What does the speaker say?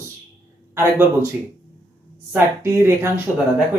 আরেকবার বলছি, চারটি রেখাংশ দ্বারা, দেখো।